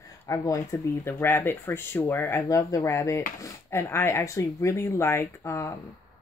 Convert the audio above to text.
Are going to be the rabbit for sure. I love the rabbit, and I actually really like